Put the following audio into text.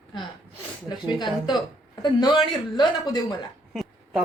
हा, लक्ष्मीकांत. आता न आणि ल नको देऊ मला.